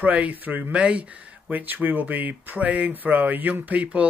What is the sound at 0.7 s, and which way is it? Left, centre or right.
Speech, right.